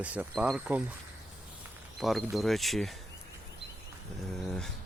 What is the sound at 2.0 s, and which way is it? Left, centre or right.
Speech, centre.